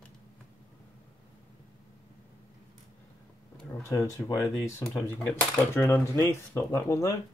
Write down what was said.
Another alternative way of these, sometimes you can get the spudger in underneath, not that one though.